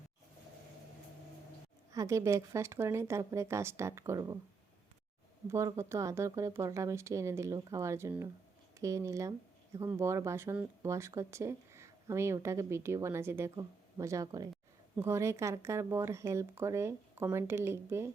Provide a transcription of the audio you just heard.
আগে ব্রেকফাস্ট করে নিই, তারপরে কাজ স্টার্ট করব। বর কত আদর করে পরোটা মিষ্টি এনে দিল খাওয়ার জন্য, খেয়ে নিলাম। এখন বর বাসন ওয়াশ করছে, আমি ওটাকে ভিডিও বানাচ্ছি, দেখো মজা করে। ঘরে কার কার বর হেল্প করে কমেন্টে লিখবে।